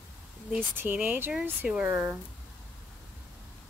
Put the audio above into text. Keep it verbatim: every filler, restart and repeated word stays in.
These teenagers who are